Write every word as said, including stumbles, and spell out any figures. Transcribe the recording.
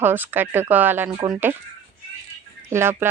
House కట్టుకోవాలనుకుంటే ఇలా.